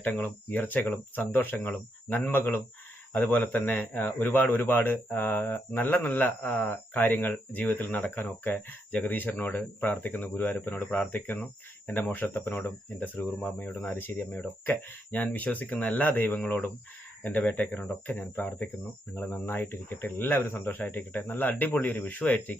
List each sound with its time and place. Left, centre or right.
0.0 s speech: left
8.9 s speech: left
10.9 s speech: left
11.9 s speech: left
13.4 s speech: left
14.0 s speech: left
14.3 s speech: left